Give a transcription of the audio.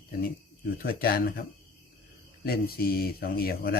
ตัวนี้อยู่ทั่วจานนะครับ เล่น4 2 เอี่ยวก็ได้